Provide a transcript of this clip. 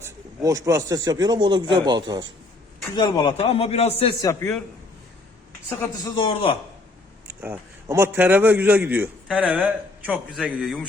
Boş biraz ses yapıyor ama o da güzel balatalar. Güzel balata ama biraz ses yapıyor. Sıkıntısı da orada. Ha. Ama tereve güzel gidiyor. Tereve çok güzel gidiyor. Yumuşak.